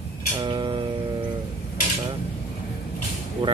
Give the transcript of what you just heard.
Apa?